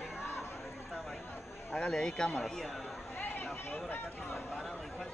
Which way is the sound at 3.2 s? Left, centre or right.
Left.